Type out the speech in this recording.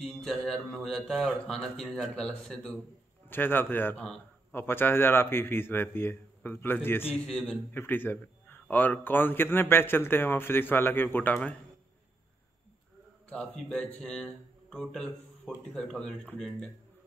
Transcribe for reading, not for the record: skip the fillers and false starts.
3-4 हज़ार में हो जाता है और खाना 3,000 अलग से, तो 6-7 हज़ार। हाँ। और 50,000 आपकी फीस रहती है प्लस GST। 57। 57। और कौन कितने बैच चलते हैं वहाँ फिजिक्स वाला के कोटा में? काफ़ी बैच हैं, टोटल 45,000 स्टूडेंट है।